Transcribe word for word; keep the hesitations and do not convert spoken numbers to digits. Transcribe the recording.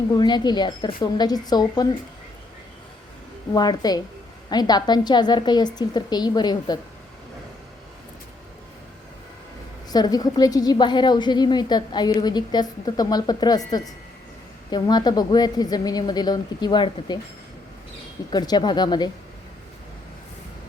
गुळण्या केल्या तर तोंडाची चव पण वाढते आणि दातांचे आजार काही असतील तर तेही बरे होतात. सर्दी खोकल्याची जी बाहेर औषधी मिळतात आयुर्वेदिक, त्यातसुद्धा तमालपत्र असतंच. तेव्हा आता बघूयात हे जमिनीमध्ये लावून किती वाढते ते इकडच्या भागामध्ये.